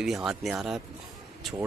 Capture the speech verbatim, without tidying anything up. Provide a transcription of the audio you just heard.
भी हाथ नहीं आ रहा, छोड़।